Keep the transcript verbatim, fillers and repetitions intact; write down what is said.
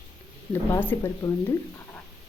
இந்த பாசிப்பருப்பு வந்து.